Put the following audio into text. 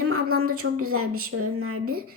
Ablam da çok güzel bir şey önerdi.